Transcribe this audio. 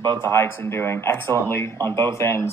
Both the hikes and doing excellently on both ends.